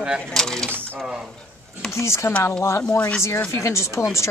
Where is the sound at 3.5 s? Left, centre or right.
Left.